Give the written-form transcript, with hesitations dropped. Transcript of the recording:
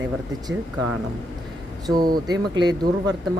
നിവർത്തിച്ച് കാണും. സോ ദൈവമക്കളെ, ദുർവർത്തമാനം.